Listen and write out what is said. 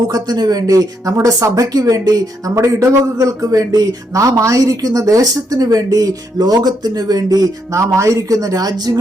സമൂഹത്തിന് വേണ്ടി, നമ്മുടെ സഭയ്ക്ക് വേണ്ടി, നമ്മുടെ ഇടവകകൾക്ക് വേണ്ടി, നാം ആയിരിക്കുന്ന ദേശത്തിന് വേണ്ടി, ലോകത്തിന് വേണ്ടി, നാം ആയിരിക്കുന്ന രാജ്യങ്ങൾ.